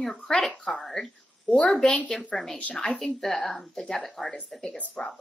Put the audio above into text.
Your credit card or bank information. I think the debit card is the biggest problem.